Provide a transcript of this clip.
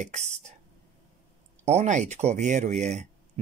Tekst. Onaj tko vjeruje.